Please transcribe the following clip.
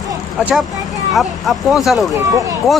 अच्छा, आप कौन सा लोगे? कौन?